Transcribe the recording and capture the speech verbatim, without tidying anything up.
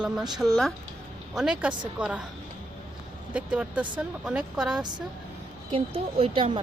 মাশাল্লাহ অনেক আছে করা, দেখতে পারতেছেন অনেক করা আছে, কিন্তু ওইটা আমার।